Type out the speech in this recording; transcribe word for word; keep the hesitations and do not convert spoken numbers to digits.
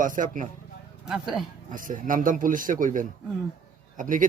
আছে আপনার? আছে। আছে। নামদাম পুলিশে কইবেন। হুম। আপনি কি?